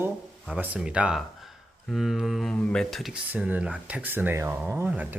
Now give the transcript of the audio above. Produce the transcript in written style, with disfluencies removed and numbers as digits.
와봤습니다. 매트릭스는 라텍스네요.